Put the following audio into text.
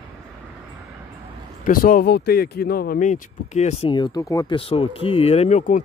Pessoal, eu voltei aqui novamente porque assim, eu tô com uma pessoa aqui, ele é meu